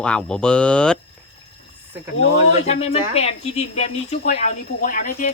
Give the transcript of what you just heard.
เอาบ่เบิด ฉันก็นอนเลย โอ้ย ทำไมมันแปลนขี้ดินแบบนี้ ชุบค่อยเอานี่ ผู้ค่อยเอาได้เท